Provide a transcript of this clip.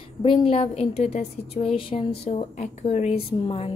Bring love into the situation. So Aquarius month.